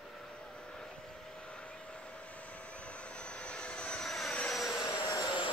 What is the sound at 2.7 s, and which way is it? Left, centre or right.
Vehicle, left.